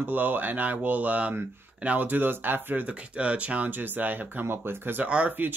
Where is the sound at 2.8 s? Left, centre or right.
Right.